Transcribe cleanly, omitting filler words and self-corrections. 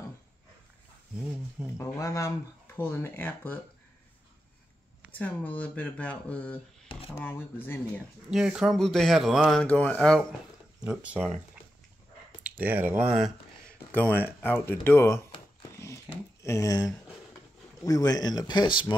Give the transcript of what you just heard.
But while I'm pulling the app up, tell them a little bit about how long we was in there. Yeah, Crumbl, they had a line going out. Oops, sorry. They had a line going out the door. Okay. And we went in the PetSmart.